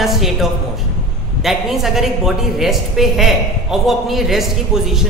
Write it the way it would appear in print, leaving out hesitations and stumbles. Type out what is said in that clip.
State of motion. That means अगर एक body rest पे है और वो अपनी रेस्ट की पोजीशन।